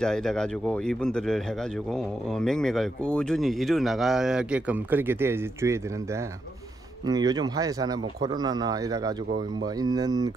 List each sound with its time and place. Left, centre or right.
0.0 s speech: centre
7.1 s speech: centre